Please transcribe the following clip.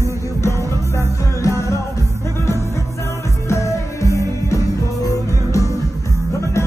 You wanna flash your light on? Take a look, it's on display for you. Coming down.